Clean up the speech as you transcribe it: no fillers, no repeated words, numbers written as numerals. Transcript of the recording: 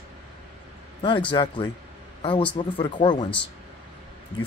Not exactly. I was looking for the Corwins. You